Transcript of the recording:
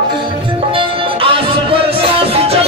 आस पर सास।